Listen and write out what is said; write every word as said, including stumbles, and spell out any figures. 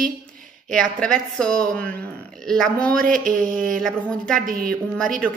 E attraverso mh, l'amore e la profondità di un marito.